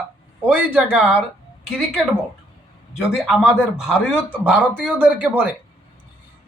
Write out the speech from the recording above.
ওই জায়গার cricket board যদি আমাদের ভারতীয়দেরকে বলে।